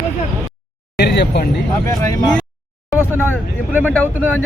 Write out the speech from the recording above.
పేరు చెప్పండి. వ్యవస్థ ఇంప్లిమెంట్ అవుతున్నదని.